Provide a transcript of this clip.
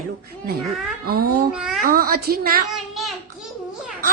ลูกไหนลูกอ๋อ อ๋ออ๋อทิ้งนะ เนี่ยที่เนี่ย